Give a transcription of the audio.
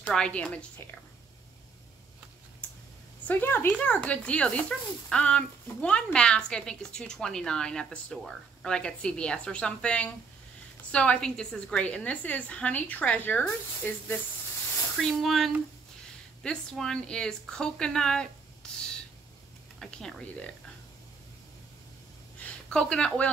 Dry damaged hair. So yeah, these are a good deal. These are, one mask I think is $2.29 at the store, or like at CVS or something. So I think this is great. And this is Honey Treasures, is this cream one. This one is coconut, I can't read it. Coconut oil.